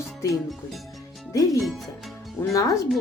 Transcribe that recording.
Хустинкою. Дивіться, у нас було.